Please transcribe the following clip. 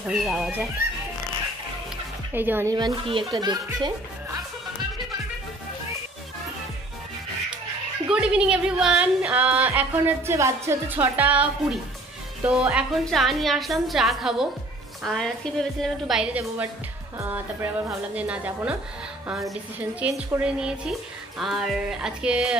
এখন যাওয়া যাক। এই যে অনির্বাণ কি একটা দেখছে। Good evening everyone. এখন হচ্ছে বাজছে হচ্ছে 6:20। তো এখন চা নিয়ে আসলাম, চা খাবো। আর আজকে ভেবেছিলাম একটু বাইরে যাবো, বাট তারপরে আবার ভাবলাম যে না যাবো না, ডিসিশন চেঞ্জ করে নিয়েছি। আর আজকে